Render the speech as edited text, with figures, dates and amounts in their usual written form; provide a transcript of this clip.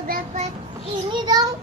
Dapat ini dong.